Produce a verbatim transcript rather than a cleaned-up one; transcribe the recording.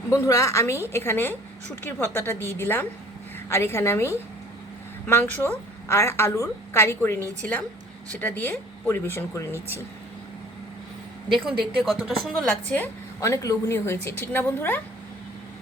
বন্ধুরা, আমি এখানে শুটকির ভর্তাটা দিয়ে দিলাম। আর এখানে আমি মাংস আর আলুর কারি করে নিয়েছিলাম, সেটা দিয়ে পরিবেশন করে নিচ্ছি। দেখুন দেখতে কতটা সুন্দর লাগছে, অনেক লোভনীয় হয়েছে, ঠিক না বন্ধুরা?